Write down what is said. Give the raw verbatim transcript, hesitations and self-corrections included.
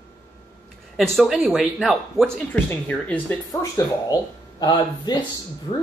And so anyway, now what's interesting here is that first of all, uh, this brew